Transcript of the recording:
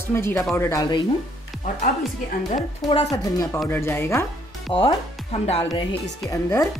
मैं जीरा पाउडर डाल रही हूँ और अब इसके अंदर थोड़ा सा धनिया पाउडर जाएगा और हम डाल रहे हैं इसके अंदर।